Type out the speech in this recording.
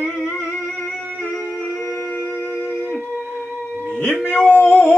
微妙。